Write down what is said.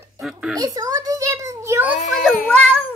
It's all the ships yours for the world.